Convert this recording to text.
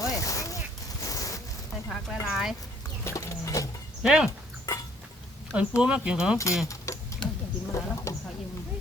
อ้ย ใส่ผักหลาย เฮ้ย เอิ้นปูมากินขนมจีน ๆกินมาแล้วกินข้าวอิ่ม